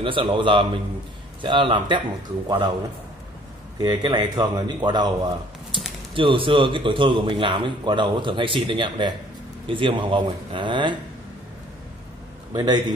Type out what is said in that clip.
Nó sẽ nổ. Giờ mình sẽ làm test một thử quả đầu nhé. Thì cái này thường là những quả đầu chứ hồi xưa cái tuổi thơ của mình làm ấy, quả đầu nó thường hay xịt anh em, để cái riêng mà hồng hồng này. Đấy. Bên đây thì.